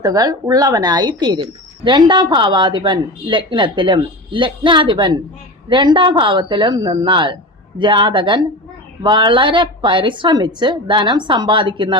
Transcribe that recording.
ഉള്ളവനായി തീരും. രണ്ടാം ഭാവാധിപൻ ലഗ്നത്തിലും ലഗ്നാധിപൻ രണ്ടാം ഭാവത്തിലും നിന്നാൽ ജാതകൻ വളരെ പരിശ്രമിച്ച് ധനം സമ്പാദിക്കുന്ന.